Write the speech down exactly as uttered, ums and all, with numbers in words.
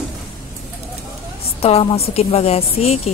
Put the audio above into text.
Setelah masukin bagasi,